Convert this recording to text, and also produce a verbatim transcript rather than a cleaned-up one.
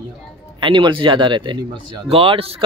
Animals ज़्यादा रहते हैं। एनिमल्स ज़्यादा। गॉड्स का।